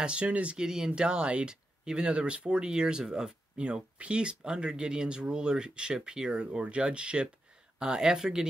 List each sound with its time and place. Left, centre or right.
0.0 s speech: right
0.6 s speech: centre